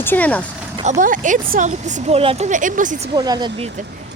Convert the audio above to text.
İçin en az. Ama en sağlıklı sporlardan ve en basit sporlardan biridir.